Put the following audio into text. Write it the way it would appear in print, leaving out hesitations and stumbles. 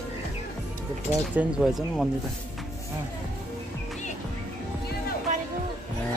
पुरा चेन्ज भएछ नि मन्दिर त।